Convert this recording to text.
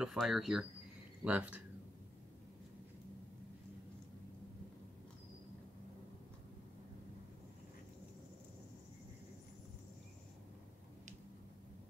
Of fire here left.